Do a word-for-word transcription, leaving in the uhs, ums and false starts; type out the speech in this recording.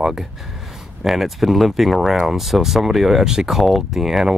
And it's been limping around, so somebody actually called the animal.